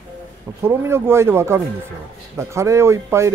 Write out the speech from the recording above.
とろみの具合でわかるんですよ。だからカレーをいっぱい入れ